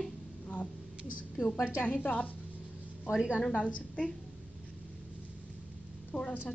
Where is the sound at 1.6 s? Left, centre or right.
Left.